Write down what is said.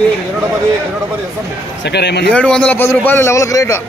710 రూపాయలు level rate.